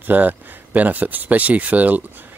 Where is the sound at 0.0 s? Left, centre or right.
Right.